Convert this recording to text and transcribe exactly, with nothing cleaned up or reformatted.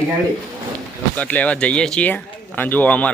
Cut લેવા જઈએ છીએ. અને જો અમારા.